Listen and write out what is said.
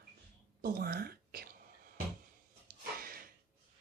Black.